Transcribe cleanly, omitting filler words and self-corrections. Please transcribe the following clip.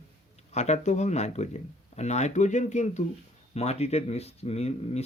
78 ভাগ নাইট্রোজেন। আর নাইট্রোজেন কিন্তু মাটিতে।